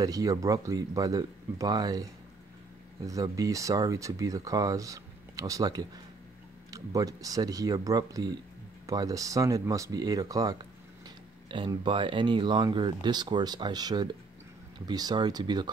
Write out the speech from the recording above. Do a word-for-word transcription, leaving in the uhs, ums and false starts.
He abruptly, by the by the be sorry to be the cause. Oh, Slakia. But said he abruptly, by the sun it must be eight o'clock, and by any longer discourse I should be sorry to be the